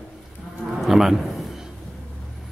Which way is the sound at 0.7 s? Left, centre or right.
Centre.